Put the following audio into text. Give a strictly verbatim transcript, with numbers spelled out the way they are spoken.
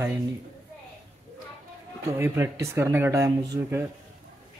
है नहीं, तो ये प्रैक्टिस करने का टाइम हो चुका है।